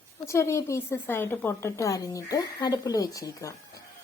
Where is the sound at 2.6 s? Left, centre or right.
Left.